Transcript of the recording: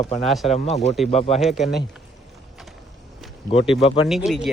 બાપાના આશ્રમમાં ગોટી બાપા હે કે નહીં? ગોટી બાપા નીકળી ગયા.